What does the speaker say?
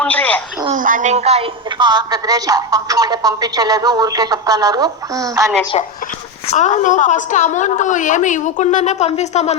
And ఇంకా గద్రేష పంపమంటే పంపించలేదు, ఊరికే చెప్తున్నారు అనేసి. అవును, ఫస్ట్ అమౌంట్ ఏమి ఇవ్వకుండానే పంపిస్తామన్నారు.